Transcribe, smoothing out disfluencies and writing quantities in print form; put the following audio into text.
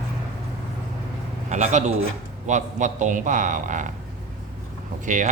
แล้วก็ดูว่าตรงเปล่า โอเคครับ